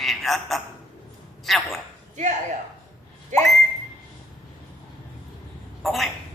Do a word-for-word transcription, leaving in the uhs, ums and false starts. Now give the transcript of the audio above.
食了，这。